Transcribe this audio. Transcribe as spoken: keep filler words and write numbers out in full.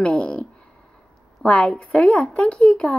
Me. Like, so yeah, thank you guys.